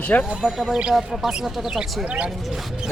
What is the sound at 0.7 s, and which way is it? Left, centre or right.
Speech, right.